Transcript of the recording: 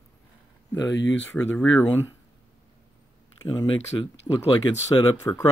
that I use for the rear one. Kind of makes it look like it's set up for